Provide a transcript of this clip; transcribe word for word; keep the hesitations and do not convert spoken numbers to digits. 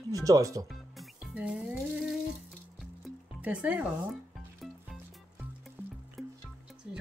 진짜 맛있어. 네. 됐어요.